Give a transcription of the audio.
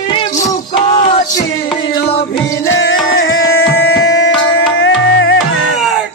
ମୁକତି ଲଭିଲେ।